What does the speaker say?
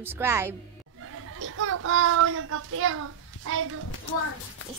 Subscribe. Di ko makaw ng kape. I don't want.